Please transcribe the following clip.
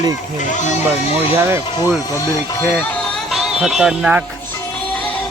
Public છે, એક number મોજ આવે, ફૂલ પબ્લિક છે, ખતરનાક.